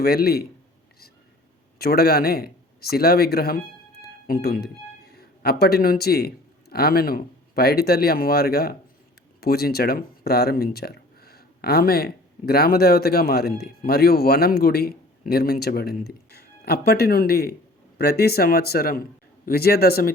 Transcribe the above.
వెళ్ళి చూడగానే శిలా విగ్రహం ఉంటుంది. అప్పటి నుంచి ఆమెను పైడితల్లి అమ్మవారిగా పూజించడం ప్రారంభించారు. ఆమె గ్రామదేవతగా మారింది మరియు వనం గుడి నిర్మించబడింది. అప్పటి నుండి ప్రతి సంవత్సరం విజయదశమి.